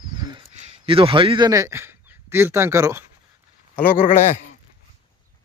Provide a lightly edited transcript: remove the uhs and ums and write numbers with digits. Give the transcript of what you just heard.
ಇದು ಐದನೇ ತೀರ್ಥಂಕರು ಅಲ್ವಾ ಗುರುಗಳೇ?